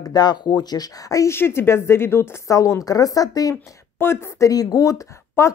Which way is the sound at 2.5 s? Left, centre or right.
Left.